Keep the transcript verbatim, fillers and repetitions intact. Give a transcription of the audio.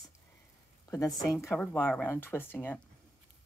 Putting that same covered wire around and twisting it.